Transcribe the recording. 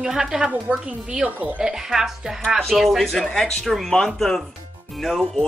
You have to have a working vehicle. It has to have. So is an extra month of no